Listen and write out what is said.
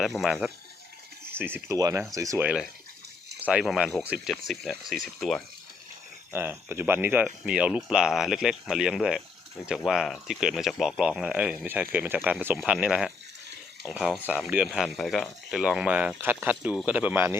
ได้ประมาณสัก 40 ตัวนะ สวยๆเลย ไซส์ประมาณ 60-70เนี่ย40 ตัว ปัจจุบันนี้ก็มีเอาลูกปลาเล็ก ๆ มาเลี้ยงด้วย เนื่องจากว่าที่เกิดมาจากบ่อกรองนะเอ้ยไม่ใช่เกิดมาจากการผสมพันธุ์นี่แหละฮะ ของเขา3 เดือนผ่านไปก็เลยลองมาคัดดูก็ได้ประมาณนี้